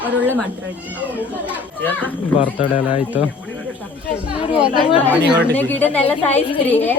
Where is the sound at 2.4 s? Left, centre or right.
Centre.